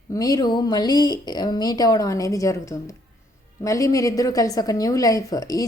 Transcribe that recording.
మీరు మళ్ళీ మీట్ అవ్వడం అనేది జరుగుతుంది. మళ్ళీ మీరిద్దరూ కలిసి ఒక న్యూ లైఫ్ ఈ.